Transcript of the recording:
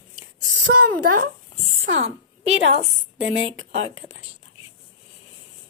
Some da some, biraz demek arkadaşlar.